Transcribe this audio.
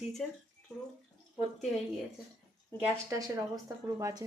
দিয়েছে, পুরো ভর্তি হয়ে গিয়েছে, গ্যাস ট্যাসের অবস্থা পুরো বাজে।